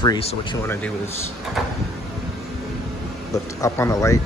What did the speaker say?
Free, so what you want to do is lift up on the light.